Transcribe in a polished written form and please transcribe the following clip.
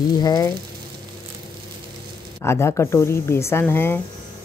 घी है, आधा कटोरी बेसन है।